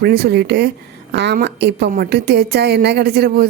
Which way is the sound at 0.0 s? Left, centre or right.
Right.